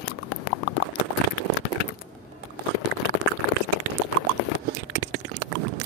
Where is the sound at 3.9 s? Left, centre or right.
Right.